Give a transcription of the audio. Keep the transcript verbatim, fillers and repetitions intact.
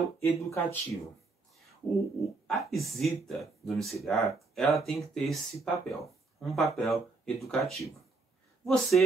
Educativo. O, o, a visita domiciliar, ela tem que ter esse papel, um papel educativo. Você